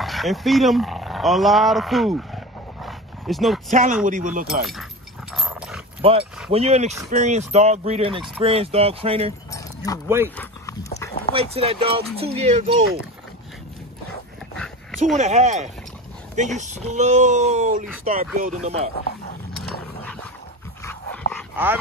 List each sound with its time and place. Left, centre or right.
0.0 s roaring cats: centre
3.7 s speech: right
5.3 s dog: centre
6.0 s speech: right
10.0 s speech: centre
10.3 s dog: centre
11.3 s speech: right
14.5 s dog: centre
15.1 s speech: right
20.8 s dog: centre